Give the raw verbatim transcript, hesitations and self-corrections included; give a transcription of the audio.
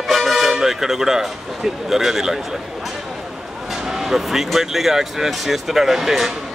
ప్రపంచంలో ఎక్కడ కూడా జరగదు ఇలా. ఫ్రీక్వెంట్లీగా యాక్సిడెంట్స్ చేస్తున్నాడంటే.